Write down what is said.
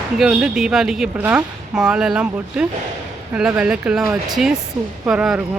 இங்கே வந்து தீபாவளிக்கு இப்படி தான் மாலைலாம் போட்டு நல்லா விளக்கெல்லாம் வச்சு சூப்பராக இருக்கும்.